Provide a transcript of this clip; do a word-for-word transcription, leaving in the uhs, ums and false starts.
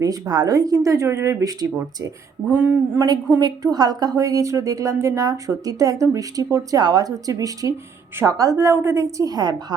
বেশ ভালোই কিন্তু জোরে জোরে বৃষ্টি পড়ছে। ঘুম মানে ঘুম একটু হালকা হয়ে গিয়েছিলো, দেখলাম যে না সত্যি তো একদম বৃষ্টি পড়ছে, আওয়াজ হচ্ছে বৃষ্টির। সকালবেলা উঠে দেখছি হ্যাঁ।